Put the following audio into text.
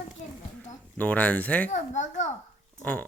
노란색? 이거 먹어. 어.